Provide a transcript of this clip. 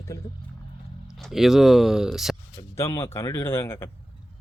ಇದು. ಎಕ್ದಮ್ ಕನ್ನಡಿ ಹಿಡ್ದಂಗೆ ಆಕತ್.